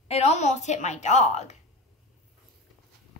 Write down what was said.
It almost hit my dog.